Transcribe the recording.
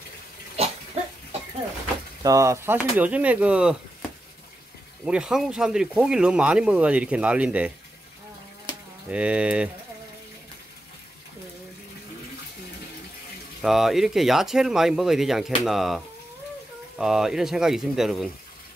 자, 사실 요즘에 우리 한국 사람들이 고기를 너무 많이 먹어가지고 이렇게 난리인데. 예. 자, 이렇게 야채를 많이 먹어야 되지 않겠나. 아, 이런 생각이 있습니다, 여러분.